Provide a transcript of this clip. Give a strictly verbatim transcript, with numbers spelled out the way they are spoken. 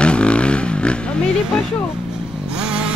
Non mais il est pas chaud.